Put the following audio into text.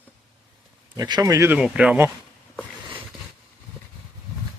Якщо ми їдемо прямо,